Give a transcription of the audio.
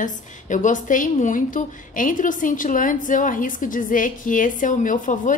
Eu gostei muito. Entre os cintilantes, eu arrisco dizer que esse é o meu favorito.